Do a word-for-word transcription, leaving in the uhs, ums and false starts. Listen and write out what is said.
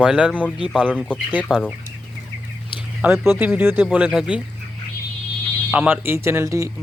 Broiler মুরগি পালন করতে পারো। আমি প্রতি ভিডিওতে বলে থাকি, আমার এই চ্যানেলটি।